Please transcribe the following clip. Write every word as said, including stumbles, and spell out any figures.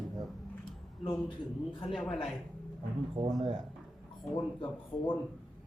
ครับ ลงถึงเขาเรียกว่าอะไร เอาขึ้นโคนเลยอ่ะ โคนเกือบโคน